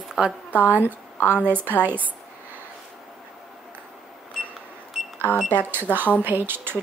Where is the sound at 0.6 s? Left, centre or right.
Right.